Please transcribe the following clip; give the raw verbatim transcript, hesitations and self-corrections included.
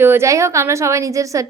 তো যাই হোক, আমরা সবাই নিজের।